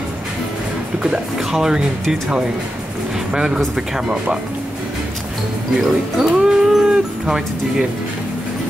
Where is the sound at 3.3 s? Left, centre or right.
Centre.